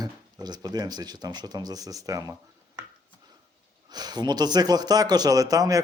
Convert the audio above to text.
Зараз подивимося, чи там що там за система. В мотоциклах також, але там як.